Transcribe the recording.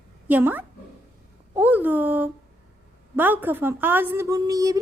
Yaman. Oğlum. Bal kafam, ağzını burnunu yiyebilir.